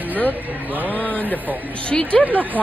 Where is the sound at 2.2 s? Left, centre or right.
Right.